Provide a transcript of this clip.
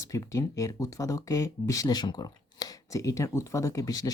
15 এর উৎপাদকে বিশ্লেষণ করো, যে এটার উৎপাদকে বিশ্লেষণ।